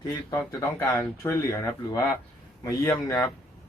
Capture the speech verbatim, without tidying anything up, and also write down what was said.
ที่ต้องจะต้องการช่วยเหลือนะครับ หรือว่ามาเยี่ยมนะครับ